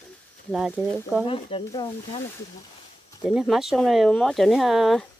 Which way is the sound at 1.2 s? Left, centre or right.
Left.